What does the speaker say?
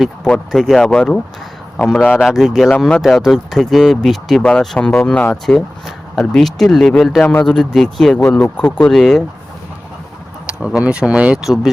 পর থেকে আবারও আমরা আর আগে গেলাম না, 13 তারিখ থেকে বৃষ্টি বাড়ার সম্ভাবনা আছে। আর বৃষ্টির লেভেলটা আমরা যদি দেখি একবার লক্ষ্য করে, আগামী সময়ে 24।